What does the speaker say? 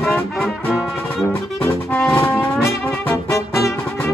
(no speech)